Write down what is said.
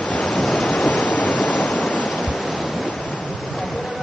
(no speech)